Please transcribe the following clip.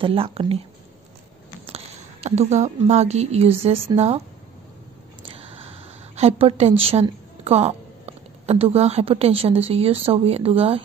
ꯂꯥꯛꯀꯅꯤ। ꯑꯗꯨꯒ ꯃꯥꯒꯤ ꯌꯨꯖꯦꯁꯅ ꯍꯥꯏꯄꯔꯇꯦꯟꯁꯟ ꯀꯣ, ꯑꯗꯨꯒ ꯍꯥꯏꯄꯔꯇꯦꯟꯁꯟꯗꯁꯨ ꯌꯨꯁ ꯇꯧꯋꯤ। ꯑꯗꯨꯒ।